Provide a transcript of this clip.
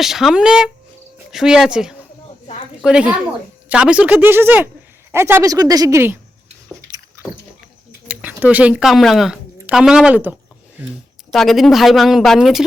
সামনে শুয়ে আছে। কই দেখি, চা বিস্কুট খেতে এসেছে। এই চা বিস্কুট দেশি গিরি। তো সেই কামরাঙা, কামরাঙা বলে তো। তো আগের দিন ভাই বানিয়েছিল।